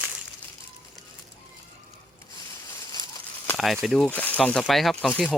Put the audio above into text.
ไปดูกล่องต่อไปครับกล่องที่